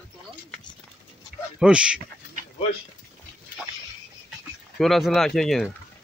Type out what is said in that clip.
Xo'sh. Xo'sh. Ko'rasizlar keyin.